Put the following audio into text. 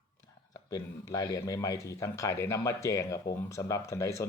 เป็นรายละเอียดใหม่ๆที่ทางค่ายได้นำมาแจ้งครับผมสำหรับท่านใดสน